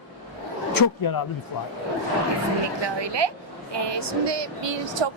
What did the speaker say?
Çok yararlı bir fuar. Kesinlikle öyle. Şimdi birçok